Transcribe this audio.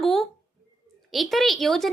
ಹಾಗೂ ಇತರೆ ಯೋಜನೆ.